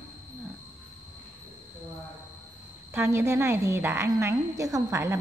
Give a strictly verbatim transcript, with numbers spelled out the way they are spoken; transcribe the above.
Thon như thế này thì đã ăn nắng chứ không phải là.